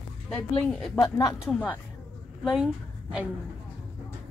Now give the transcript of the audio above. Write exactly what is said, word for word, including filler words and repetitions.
They blink, but not too much. Blink and.